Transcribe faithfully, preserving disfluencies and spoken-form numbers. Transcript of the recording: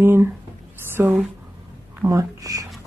Mean so much.